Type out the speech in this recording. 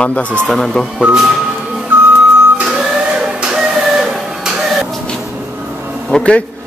Bandas están al 2x1. Ok.